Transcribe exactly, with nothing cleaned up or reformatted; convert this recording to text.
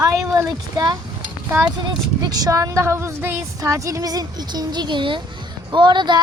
Ayvalık'ta tatile çıktık. Şu anda havuzdayız. Tatilimizin ikinci günü. Bu arada.